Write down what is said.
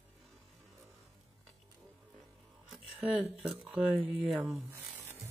Что я такое ем?